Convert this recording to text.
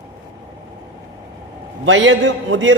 வயது.